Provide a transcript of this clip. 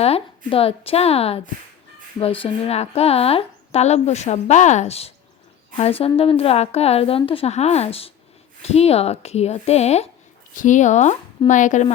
দ চাঁদ, বয়চন্দ্র আকার তালব্য সব্বাস, হয়চন্দ্রমিন্দ্র আকার দন্ত হাঁস, ক্ষীয় ক্ষীয়তে ক্ষীয় ময়াকার।